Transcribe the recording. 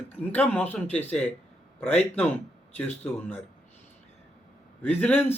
ఇంకా మోసం చేసే ప్రయత్నం చేస్తూ ఉన్నారు. విజిలెన్స్.